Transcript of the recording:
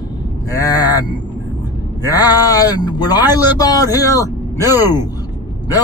And would I live out here? No.